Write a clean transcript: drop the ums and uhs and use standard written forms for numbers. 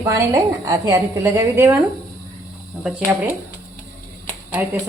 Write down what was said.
પાણી લઈને આથી આ રીતે લગાવી દેવાનું. પછી આપણે આ રીતે.